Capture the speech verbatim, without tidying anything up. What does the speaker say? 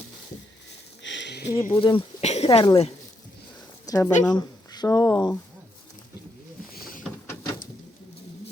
І будемо терли. Треба нам. Що?